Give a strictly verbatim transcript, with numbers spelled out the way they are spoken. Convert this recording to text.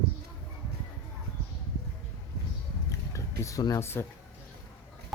এটার পিছনে আছে।